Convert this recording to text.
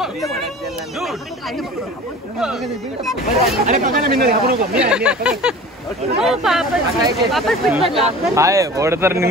हो, वापस वापस. काय ओढ तर.